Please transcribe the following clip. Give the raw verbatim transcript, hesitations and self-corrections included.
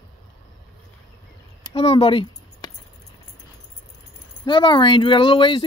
Come on, buddy. Come on, Range. We got a little ways to